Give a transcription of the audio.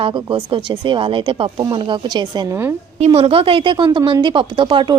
ఆకు కోసుకొచ్చేసి వాళ్ళైతే పప్పు మునగాకు చేశాను. ఈ మునగాకు అయితే కొంతమంది పప్పుతో పాటు.